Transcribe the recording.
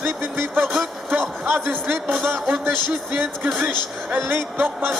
Lieb ihn wie verrückt, doch Aziz lädt nur nach und er schießt sie ins Gesicht. Er lädt nochmal.